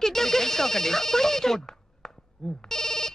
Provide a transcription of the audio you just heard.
Tension అవ్వకండి. Phone.